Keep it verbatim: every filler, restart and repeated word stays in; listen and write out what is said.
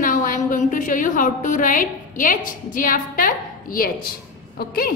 Now I am going to show you how to write H, G after H. Okay.